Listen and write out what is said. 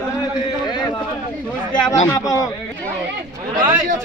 আবার মাপা হোক।